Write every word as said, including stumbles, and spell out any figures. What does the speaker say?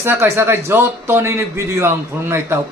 Kaisa kaisa kai joto nini video ang phunuknai tau.